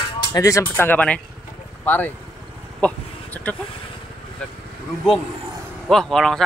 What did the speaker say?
Nanti sempet tanggapannya. Pare. Wah, cedek kok. Brumbung. Wah, Wolong.